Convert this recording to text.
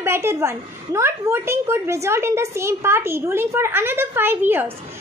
Better one. Not voting could result in the same party ruling for another 5 years.